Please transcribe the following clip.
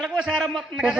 ఎలాగోసారి వస్తుంది కదా.